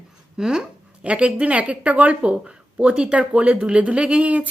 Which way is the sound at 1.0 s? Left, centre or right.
Right.